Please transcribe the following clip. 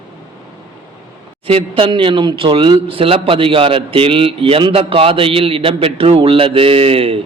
சித்தன் எனும் சொல் சிலப்பதிகாரத்தில் எந்த காதையில் இடம்பெற்று உள்ளது?